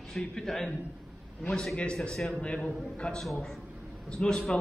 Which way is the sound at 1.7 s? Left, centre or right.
Centre.